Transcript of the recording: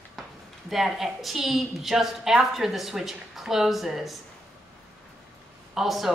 That at t just after the switch closes also